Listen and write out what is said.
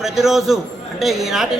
ప్రతిరోజు అంటే ఈనాటి.